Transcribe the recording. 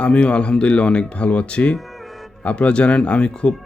আমিও আলহামদুলিল্লাহ অনেক ভালো আছি। আপনারা জানেন আমি খুব